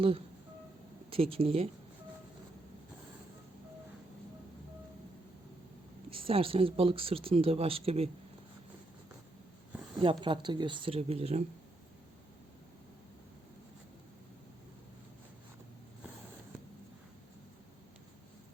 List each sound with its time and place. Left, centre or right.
1.1 s speech: right
6.1 s speech: right
10.0 s speech: centre